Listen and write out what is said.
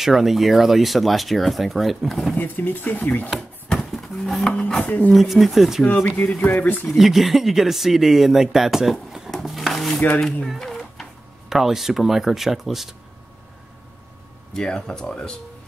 Sure on the year, although you said last year, I think, right? We have some accessory kits. It's accessories. Oh, we get a driver CD. You get a CD and like that's it. What we got in here? Probably Super Micro checklist. Yeah, that's all it is.